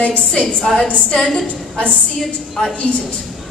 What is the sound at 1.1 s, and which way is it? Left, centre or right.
Speech, centre.